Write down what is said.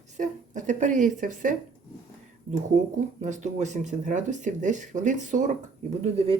Все. А тепер я це все в духовку на 180 градусів, десь хвилин 40 і буду дивитися.